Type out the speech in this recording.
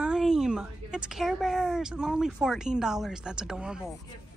It's Care Bears and only $14. That's adorable.